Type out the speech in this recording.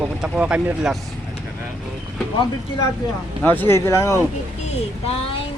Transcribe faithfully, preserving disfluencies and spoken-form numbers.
Pupunta po kay Mirlas. one fifty lahat yun. Oh, sige, bilang mo. fifty times.